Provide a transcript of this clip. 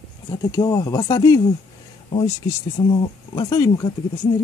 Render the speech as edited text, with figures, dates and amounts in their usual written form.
さて今日はわさビーフを意識して、そのわさびも買ってきたしね。